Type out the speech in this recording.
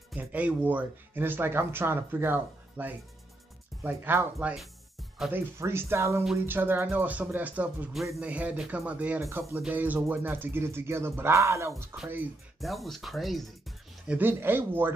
And A Ward, and it's like I'm trying to figure out like how, like, are they freestyling with each other? I know if some of that stuff was written, they had to come up, they had a couple of days or whatnot to get it together, but that was crazy. That was crazy. And then A Ward.